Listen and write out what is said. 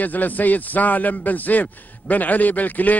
للسيد سالم بن سيف بن علي بالكليب.